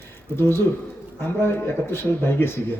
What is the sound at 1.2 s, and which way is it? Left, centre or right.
A man's voice, left.